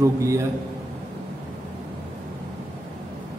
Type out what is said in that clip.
Microglia.